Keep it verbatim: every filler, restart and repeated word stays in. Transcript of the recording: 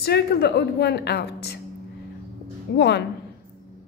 Circle the odd one out. One.